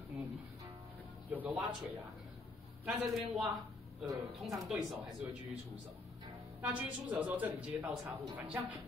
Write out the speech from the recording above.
有个挖锤啊。那在这边挖，通常对手还是会继续出手。那继续出手的时候，这里接倒插步反向。